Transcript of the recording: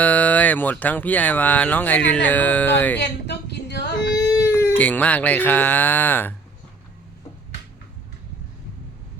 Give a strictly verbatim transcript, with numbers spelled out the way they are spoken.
ย หมดทั้งพี่ไอวา น้องไอรินเลย ตอนเย็นต้องกินเยอะ เก่งมากเลยค่ะ